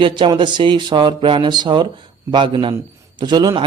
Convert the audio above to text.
হচ্ছে আমাদের সেই শহর, প্রাণের শহর বাগনান। তো চলুন।